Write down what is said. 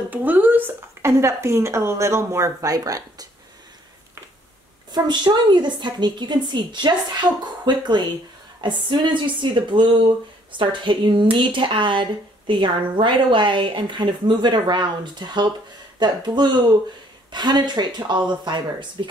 The blues ended up being a little more vibrant. From showing you this technique, you can see just how quickly, as soon as you see the blue start to hit, you need to add the yarn right away and kind of move it around to help that blue penetrate to all the fibers.